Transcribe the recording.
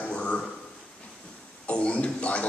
Were owned by the